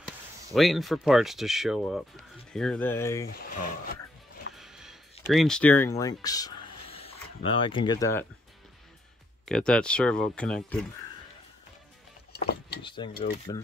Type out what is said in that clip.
Waiting for parts to show up. Here they are. Green steering links. Now I can get that servo connected. These things open.